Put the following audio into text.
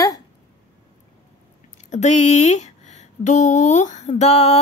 ضي، ضو، ضا.